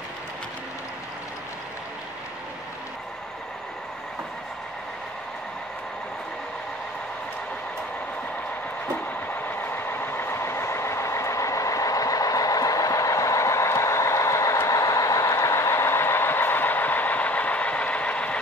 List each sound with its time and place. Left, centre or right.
9.5 s train: left